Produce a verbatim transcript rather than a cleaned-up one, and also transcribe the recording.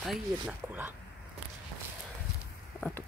Tutaj jedna kula. A tu.